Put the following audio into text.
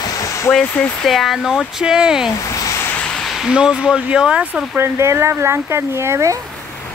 Pues anoche nos volvió a sorprender la blanca nieve.